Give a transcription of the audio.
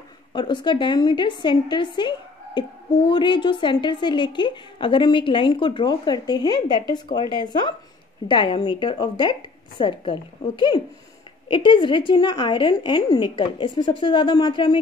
और उसका diameter centre से, पूरे जो सेंटर से लेके अगर हम एक लाइन को ड्रॉ करते हैं, that is called as a diameter of that circle. Okay, it is rich in iron and nickel. इसमें सबसे ज़्यादा मात्रा में।